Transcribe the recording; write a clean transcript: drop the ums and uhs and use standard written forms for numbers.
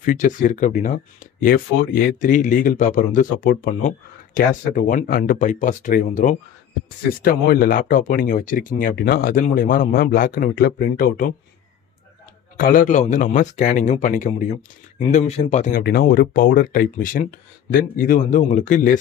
Features இருக்குது அப்படின்னா A4, A3 legal paper வந்து சப்போர்ட் பண்ணும். Cassette 1 and bypass tray வந்துடும். சிஸ்டமோ இல்லை லேப்டாப்போ நீங்கள் வச்சுருக்கீங்க அப்படின்னா அதன் மூலயமா நம்ம பிளாக் அண்ட் ஒயிட்டில் பிரிண்ட் அவுட்டும் கலரில் வந்து நம்ம ஸ்கேனிங்கும் பண்ணிக்க முடியும். இந்த மிஷின் பார்த்திங்க அப்படின்னா ஒரு powder type machine. தென் இது வந்து உங்களுக்கு லேசர்.